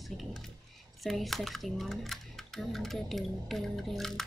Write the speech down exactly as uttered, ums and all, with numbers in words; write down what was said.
three sixty-one. Do, do, do, do.